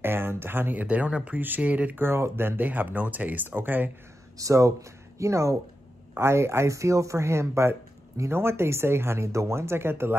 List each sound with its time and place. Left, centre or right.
0.0 s speech: right
0.8 s speech: right
2.0 s speech: right
4.5 s speech: right
6.1 s speech: right
8.3 s speech: right